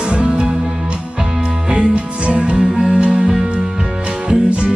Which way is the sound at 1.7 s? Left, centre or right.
Right.